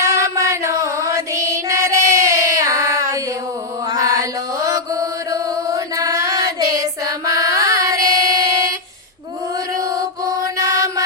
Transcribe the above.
પૂનમનો દિન રે આવ્યો, હાલો ગુરુના દેશ મારે. ગુરુ પૂનમ.